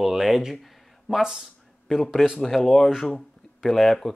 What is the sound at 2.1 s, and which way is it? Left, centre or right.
Speech, centre.